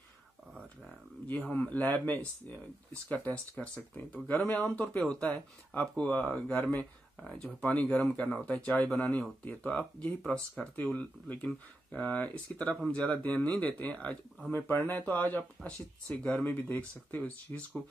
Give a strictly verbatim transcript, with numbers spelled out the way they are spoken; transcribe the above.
और ये हम लैब में इस, इसका टेस्ट कर सकते हैं। तो घर में आमतौर पे होता है, आपको घर में जो है पानी गर्म करना होता है, चाय बनानी होती है, तो आप यही प्रोसेस करते हो, लेकिन इसकी तरफ हम ज़्यादा ध्यान नहीं देते हैं। आज हमें पढ़ना है तो आज आप अच्छे से घर में भी देख सकते हो इस चीज़ को।